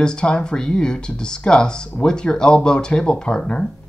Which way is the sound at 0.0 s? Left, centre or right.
Centre.